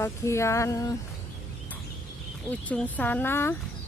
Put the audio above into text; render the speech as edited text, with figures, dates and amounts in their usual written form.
Bagian ujung sana.